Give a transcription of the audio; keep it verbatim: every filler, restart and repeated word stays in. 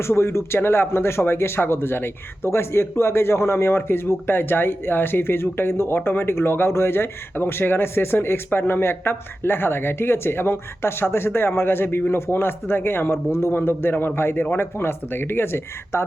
শুভ YouTube চ্যানেলে আপনাদের সবাইকে স্বাগত জানাই। তো গাইস, একটু আগে যখন আমি আমার ফেসবুকটায় যাই, সেই ফেসবুকটা কিন্তু automatic log out হয়ে যায় এবং সেখানে সেশন এক্সপায়ার নামে একটা লেখা দেখায়, ঠিক আছে? এবং তার সাথে সাথে আমার কাছে বিভিন্ন ফোন আসতে থাকে, আমার বন্ধু বান্ধবদের, আমার ভাইদের অনেক ফোন আসতে থাকে, ঠিক আছে? তা।